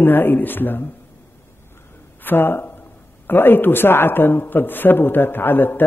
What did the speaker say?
بناء الإسلام. فرأيت ساعة قد ثبتت على.